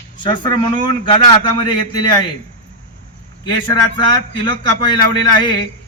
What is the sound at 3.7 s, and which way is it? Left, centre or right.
Speech, centre.